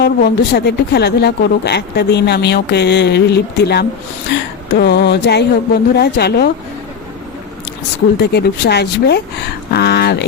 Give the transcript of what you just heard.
ওর বন্ধুর সাথে একটু খেলাধুলা করুক, একটা দিন আমি ওকে রিলিফ দিলাম। তো যাই হোক বন্ধুরা, চলো স্কুল থেকে রূপসা আসবে। আর।